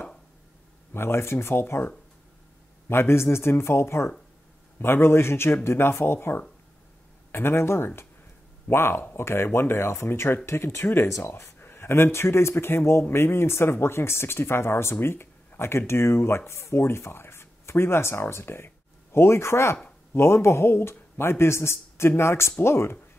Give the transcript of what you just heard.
My life didn't fall apart. My business didn't fall apart. My relationship did not fall apart. And then I learned, wow, okay, 1 day off. Let me try taking 2 days off. And then 2 days became, well, maybe instead of working 65 hours a week, I could do like 45, 3 less hours a day. Holy crap. Lo and behold, my business did not explode.